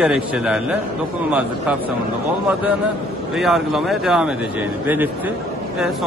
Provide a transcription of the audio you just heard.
Gerekçelerle dokunulmazlık kapsamında olmadığını ve yargılamaya devam edeceğini belirtti ve.